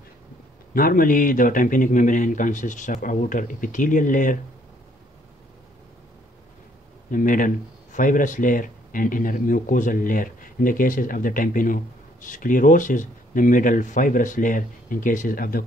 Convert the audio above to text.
Normally, the tympanic membrane consists of outer epithelial layer, the middle fibrous layer, and inner mucosal layer. In the cases of the tympanosclerosis, the middle fibrous layer. In cases of the